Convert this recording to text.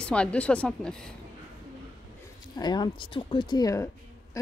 Ils sont à 2,69. Allez, un petit tour côté.